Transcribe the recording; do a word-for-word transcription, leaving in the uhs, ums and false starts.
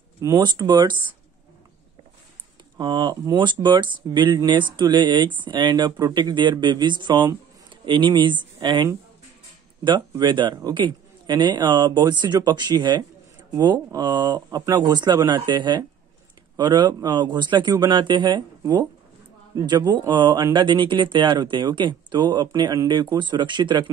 Most birds most birds build nest to lay eggs and protect their babies from enemies and the weather. Okay, यानी uh, बहुत से जो पक्षी है वो uh, अपना घोंसला बनाते हैं और uh, घोंसला क्यों बनाते हैं? वो जब वो uh, अंडा देने के लिए तैयार होते हैं, ओके, तो अपने अंडे को सुरक्षित रखने।